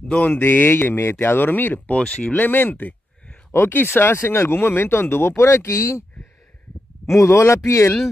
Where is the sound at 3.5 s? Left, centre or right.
Left.